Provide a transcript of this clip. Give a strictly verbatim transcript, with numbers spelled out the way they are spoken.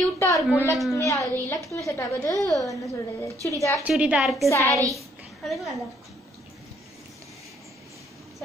க்யூட்டா இருக்கும். எல்லாத்துக்குமே அது எல்லாத்துக்குமே செட் ஆகுது. என்ன சொல்றது, சுடிதார், சுடிதாருக்கு, சாரி, அதுக்கு நல்லா இருக்கும்.